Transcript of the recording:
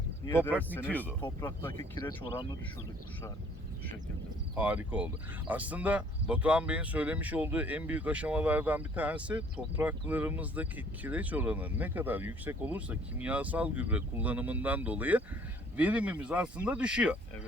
Niye Toprak derseniz bitiyordu. Topraktaki kireç oranını düşürdük bu şekilde. Harika oldu. Aslında Batuhan Bey'in söylemiş olduğu en büyük aşamalardan bir tanesi topraklarımızdaki kireç oranı ne kadar yüksek olursa kimyasal gübre kullanımından dolayı verimimiz aslında düşüyor. Evet.